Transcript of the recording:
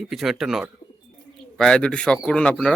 পিছনেরটা নর। পায়ে দুটি শখ করুন আপনারা।